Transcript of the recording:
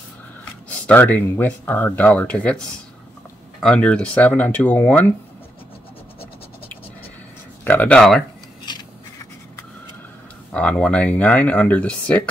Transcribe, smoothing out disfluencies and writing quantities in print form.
Starting with our dollar tickets. Under the 7 on 201. Got a dollar. On 199, under the 6.